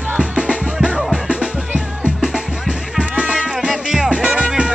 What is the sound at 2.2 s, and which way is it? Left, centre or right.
Music, centre.